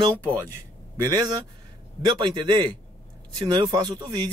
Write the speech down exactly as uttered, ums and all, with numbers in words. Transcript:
Não pode, beleza? Deu para entender? Se não, eu faço outro vídeo.